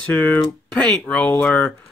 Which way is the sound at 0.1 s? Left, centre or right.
Left.